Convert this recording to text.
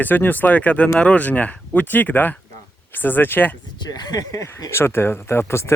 Сьогодні у Славіка день народження. Утік, да? Да. В СЗЧ? СЗЧ. Що ти відпустив?